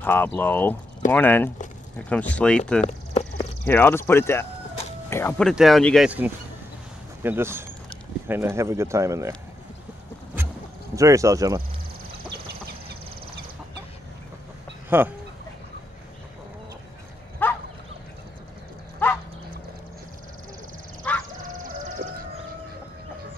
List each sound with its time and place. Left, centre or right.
0.0 s speech: centre
2.9 s a sound: left
3.6 s speech: centre
5.5 s speech: centre
11.0 s speech: centre
14.9 s speech: centre
17.4 s bow-wow: centre
19.0 s dog: centre
21.0 s a sound: centre
22.0 s chicken: right